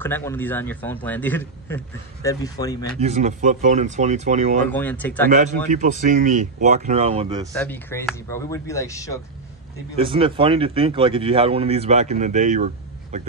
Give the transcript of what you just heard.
Connect one of these on your phone plan, dude. That'd be funny, man. Using a flip phone in 2021. Or going on TikTok. Imagine people seeing me walking around with this. That'd be crazy, bro. We would be like shook. Isn't it funny to think, like, if you had one of these back in the day, you were like the